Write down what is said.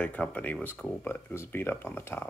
Company was cool, but it was beat up on the top.